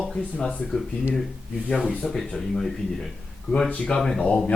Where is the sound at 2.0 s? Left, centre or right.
Left.